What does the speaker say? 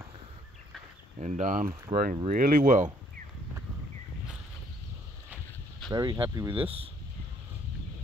And growing really well. Very happy with this.